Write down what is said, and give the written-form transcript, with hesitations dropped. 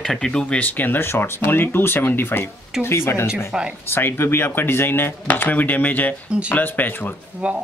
32 waist के अंदर shorts, only 275, 3 buttons में। साइड पे भी आपका डिजाइन है, बीच में भी डैमेज है, plus patch work.